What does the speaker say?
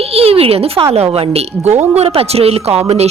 ఈ వీడియోని ఫాలో అవ్వండి. గోంగూర పచ్చిరొయ్యలు కాంబినేషన్.